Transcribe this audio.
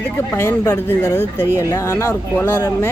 எதுக்கு பயன்படுதுங்கிறது தெரியலை. ஆனால் ஒரு குளமே.